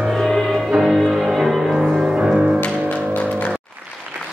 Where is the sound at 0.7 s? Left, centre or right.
Centre.